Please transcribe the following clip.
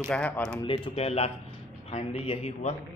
चुका है और हम ले चुके हैं लास्ट, फाइनली यही हुआ।